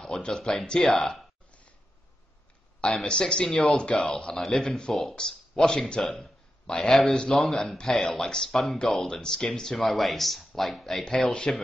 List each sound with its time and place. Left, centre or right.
0.0 s speech: centre
2.8 s speech: centre
7.2 s speech: centre
8.0 s speech: centre